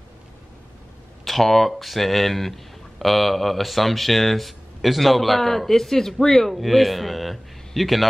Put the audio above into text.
Talks and assumptions. It's no blackout. This is real. Yeah, listen. Man. You cannot.